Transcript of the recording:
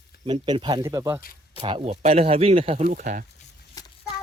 มันเป็นพันธุ์ที่แบบว่าขาอวบไปเลยค่ะวิ่งเลยค่ะคุณลูกขา